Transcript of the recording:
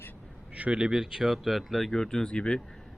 Şöyle bir kağıt verdiler. Gördüğünüz gibi.